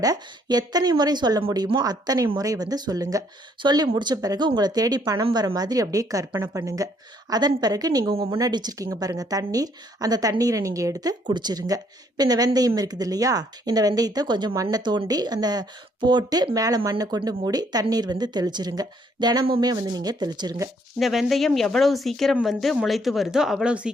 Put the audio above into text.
எத்தனை முறை சொல்ல முடியுமோ அத்தனை முறை வந்து சொல்லுங்கள். சொல்லி முடித்த பிறகு உங்களை தேடி பணம் வர மாதிரி அப்படியே கற்பனை பண்ணுங்கள். அதன் பிறகு நீங்கள் உங்கள் முன்னாடி வச்சுருக்கீங்க பாருங்கள் தண்ணீர், அந்த தண்ணீரை நீங்கள் எடுத்து குடிச்சிருங்க. இப்போ இந்த வெந்தயம் இருக்குது இல்லையா, இந்த வெந்தயத்தை கொஞ்சம் மண்ணை தோண்டி அந்த போட்டு மேலே மண்ணை கொண்டு மூடி தண்ணீர் வந்து தெளிச்சிருங்க. தினமுமே வந்து நீங்கள் தெளிச்சிருங்க. இந்த வெந்தயம் எவ்வளவு சீக்கிரம் வந்து முளைத்து வருதோ அவ்வளவு.